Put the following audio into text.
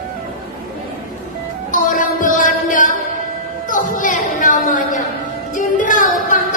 Orang Belanda, Kohler namanya, Jenderal.